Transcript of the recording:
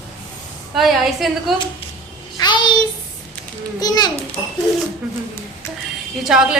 Ice ఎందుకు? Ice తినండి. ఈ చాక్లెట్.